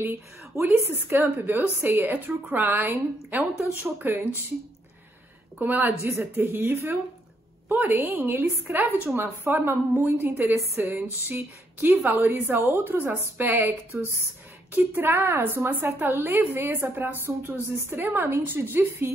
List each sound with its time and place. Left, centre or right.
0.0 s a woman's voice: right
5.6 s a woman's voice: right
14.9 s a woman's voice: right